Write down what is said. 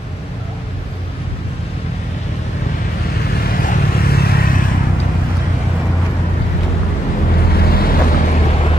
(no speech)